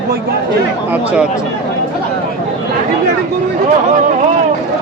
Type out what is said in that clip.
আচ্ছা আচ্ছা।